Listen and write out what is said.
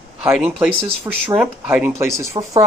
Hiding places for shrimp, hiding places for frogs.